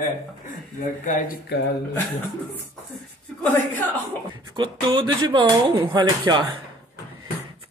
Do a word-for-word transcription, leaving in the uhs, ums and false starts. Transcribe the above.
Já cai de cara no chão. Ficou legal. Ficou tudo de bom. Olha aqui, ó.